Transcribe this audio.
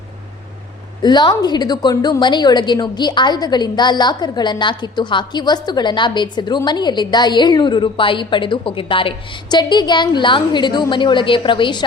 Long ಹಿಡಿದುಕೊಂಡು ಮನೆಯೊಳಗೆ ನುಗ್ಗಿ ಆಯುಧಗಳಿಂದ ಲಾಕರ್ಗಳನ್ನ ಕಿತ್ತು ಹಾಕಿ ವಸ್ತುಗಳನ್ನ ಭೇದಿಸಿದ್ರು. ಮನೆಯಲ್ಲಿದ್ದ 700 ರೂಪಾಯಿ ಪಡೆದು ಹೋಗಿದ್ದಾರೆ. ಚಡ್ಡಿ ಗ್ಯಾಂಗ್ ಲಾಂಗ್ ಹಿಡಿದು ಮನೆಯೊಳಗೆ ಪ್ರವೇಶ.